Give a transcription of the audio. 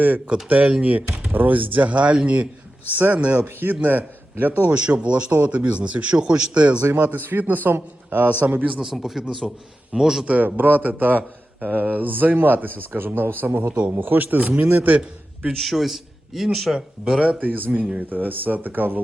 Котельні, роздягальні, все необхідне для того, щоб влаштовувати бізнес. Якщо хочете займатися фітнесом, а саме бізнесом по фітнесу, можете брати та займатися, скажімо, на саме готовому. Хочете змінити під щось інше, берете і змінюєте. Ось це така.